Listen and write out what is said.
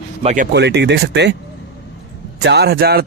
बाकी आप क्वालिटी देख सकते हैं। 4000।